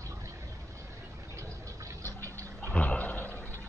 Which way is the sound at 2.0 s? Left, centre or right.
Right.